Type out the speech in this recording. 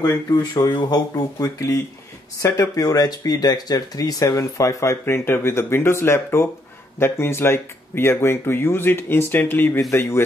Going to show you how to quickly set up your HP DeskJet 3755 printer with a Windows laptop. That means like we are going to use it instantly with the